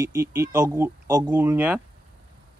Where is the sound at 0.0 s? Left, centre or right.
Centre.